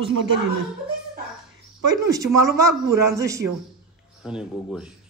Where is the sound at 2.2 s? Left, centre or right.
Right.